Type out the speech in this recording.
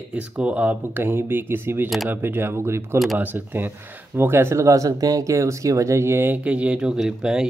इसको आप कहीं भी किसी भी जगह पे जो है वो ग्रिप को लगा सकते हैं। वो कैसे लगा सकते हैं कि उसकी वजह यह है कि ये जो ग्रिप है।